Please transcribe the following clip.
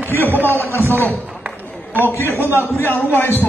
Kii xumaa la qarsado oo kii xumaa guryaha lagu haysto.